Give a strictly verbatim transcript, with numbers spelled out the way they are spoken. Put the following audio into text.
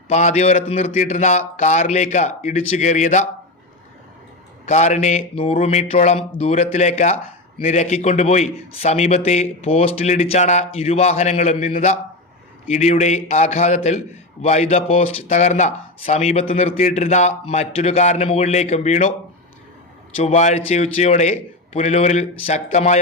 പാതയോരത്ത് നിർത്തിയിട്ടിരുന്ന കാറിലേക്ക് ഇടിച്ചു കയറിയത്. കാറിനെ നൂറു മീറ്ററോളം ദൂരത്തിലേക്ക് നിരക്കിക്കൊണ്ടുപോയി സമീപത്തെ പോസ്റ്റിലിടിച്ചാണ് ഇരുവാഹനങ്ങളും നിന്നത്. ഇടിയുടെ ആഘാതത്തിൽ വൈദ്യുത പോസ്റ്റ് തകർന്ന് സമീപത്ത് നിർത്തിയിട്ടിരുന്ന മറ്റൊരു കാറിന് മുകളിലേക്കും വീണു. ചൊവ്വാഴ്ച ഉച്ചയോടെ പുനലൂരിൽ ശക്തമായ.